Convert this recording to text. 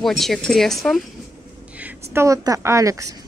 Рабочее кресло. Стол это Алекс.